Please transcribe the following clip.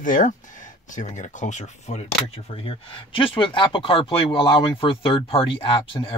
There. Let's see if I can get a closer footed picture for you here. Just with Apple CarPlay allowing for third-party apps and